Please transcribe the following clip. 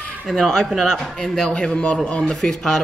And then I'll open it up and they'll have a model on the first part.